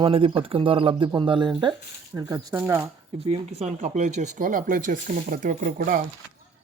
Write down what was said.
అనేది పథకం ద్వారా లబ్ధి పొందాలి అంటే మీరు ఖచ్చితంగా ఈ పిఎం కిసాన్కి అప్లై చేసుకోవాలి. అప్లై చేసుకున్న ప్రతి ఒక్కరు కూడా.